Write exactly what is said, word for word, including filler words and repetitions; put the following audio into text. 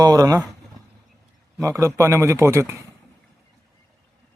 वावर ना, माकडं पाण्यामध्ये पोहतात.